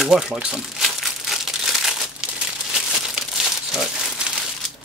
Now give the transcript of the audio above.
My wife likes them. So.